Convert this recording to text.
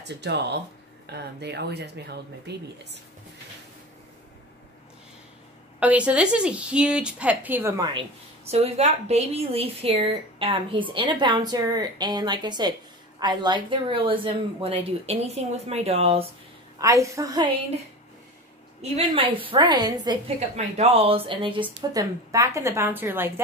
That's a doll. They always ask me how old my baby is. Okay, so this is a huge pet peeve of mine. So we've got baby Leefe here. He's in a bouncer, and like I said, I like the realism when I do anything with my dolls. I find even my friends, they pick up my dolls and they just put them back in the bouncer like that.